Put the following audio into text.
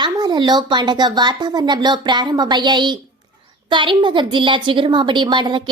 గ్రామాలలో పండగ వాతావరణంలో ప్రారంభమయ్యాయి. కరీంనగర్ జిల్లా చిగురుమామిడి మండల